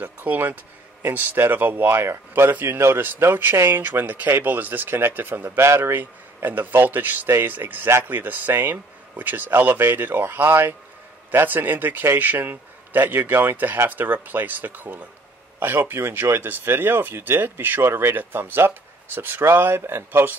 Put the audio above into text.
The coolant instead of a wire. But if you notice no change when the cable is disconnected from the battery and the voltage stays exactly the same, which is elevated or high, that's an indication that you're going to have to replace the coolant. I hope you enjoyed this video. If you did, be sure to rate it thumbs up, subscribe, and post.